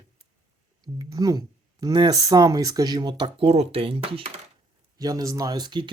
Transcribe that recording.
Ну, не самий, скажімо так, коротенький. Я не знаю, скільки.